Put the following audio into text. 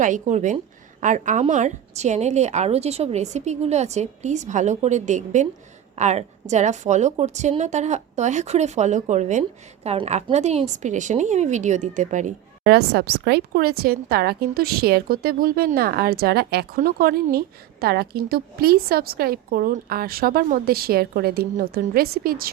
Try করবেন। আর আমার চ্যানেলে আরও যেসব রেসিপিগুলো আছে প্লিজ ভালো করে দেখবেন, আর যারা ফলো করছেন না তারা দয়া করে ফলো করবেন, কারণ আপনাদের ইন্সপিরেশনেই আমি ভিডিও দিতে পারি। যারা সাবস্ক্রাইব করেছেন তারা কিন্তু শেয়ার করতে ভুলবেন না, আর যারা এখনও করেননি তারা কিন্তু প্লিজ সাবস্ক্রাইব করুন আর সবার মধ্যে শেয়ার করে দিন নতুন রেসিপির।